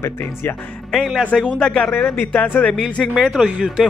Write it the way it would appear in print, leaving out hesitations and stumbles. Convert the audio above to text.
Competencia. En la segunda carrera en distancia de 1100 metros, y si usted